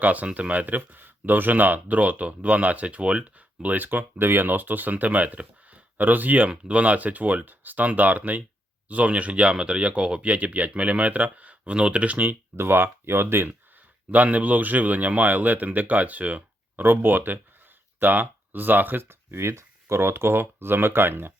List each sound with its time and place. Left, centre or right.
0.0 s speech: right
3.8 s speech: right
12.5 s speech: right
14.1 s speech: right
16.8 s speech: right
19.3 s speech: right